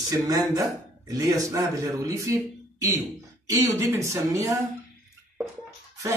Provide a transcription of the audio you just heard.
السمان ده اللي هي اسمها بالهيروغليفي ايو. ايو دي بنسميها.